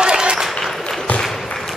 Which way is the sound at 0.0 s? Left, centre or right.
Right.